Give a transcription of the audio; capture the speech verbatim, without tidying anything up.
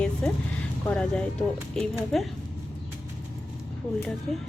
এসে করা যায়। তো এইভাবে ফুলটাকে।